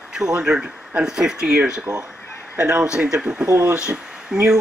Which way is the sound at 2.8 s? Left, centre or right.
Centre.